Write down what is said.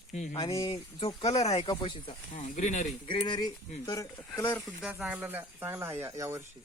आणि जो कलर आहे कपाशीचा, ग्रीनरी. ग्रीनरी, तर कलर सुद्धा चांगला चांगला आहे यावर्षी.